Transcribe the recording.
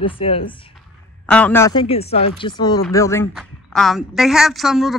This is. I don't know. I think it's just a little building. They have some little